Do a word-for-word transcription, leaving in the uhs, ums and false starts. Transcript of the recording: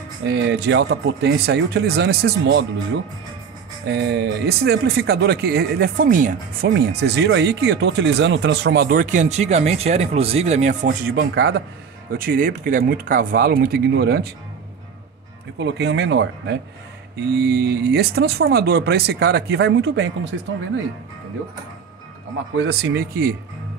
é, de alta potência aí, utilizando esses módulos, viu? É, esse amplificador aqui, ele é fominha, fominha. Vocês viram aí que eu tô utilizando o transformador que antigamente era inclusive da minha fonte de bancada. Eu tirei porque ele é muito cavalo, muito ignorante. E coloquei um menor, né? E, e esse transformador para esse cara aqui vai muito bem, como vocês estão vendo aí, entendeu? É uma coisa assim meio que